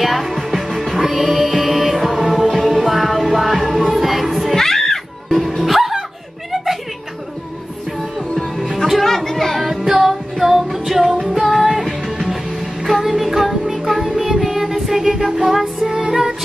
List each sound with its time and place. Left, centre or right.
0.0 s music: centre
4.6 s music: centre
5.6 s music: centre
8.9 s music: centre
9.6 s music: centre